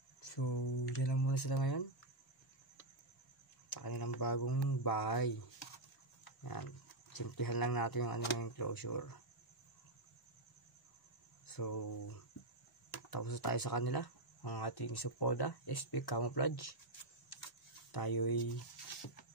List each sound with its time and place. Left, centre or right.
0.2 s a sound: left
1.0 s speech: left
3.8 s speech: left
6.4 s speech: left
11.4 s speech: left
17.9 s speech: left